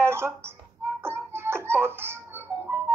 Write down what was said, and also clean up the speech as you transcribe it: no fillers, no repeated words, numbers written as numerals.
Ajut cât pot.